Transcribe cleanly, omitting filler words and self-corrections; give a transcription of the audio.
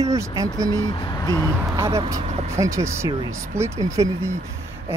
Here's Anthony, the Adept Apprentice series, Split Infinity.